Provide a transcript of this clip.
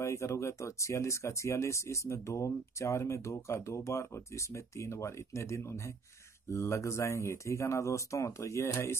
करोगे तो 46 का 46, इसमें 2, 4 में 2 का 2 बार और इसमें 3 बार, इतने दिन उन्हें लग जाएंगे, ठीक है ना दोस्तों। तो ये है इस।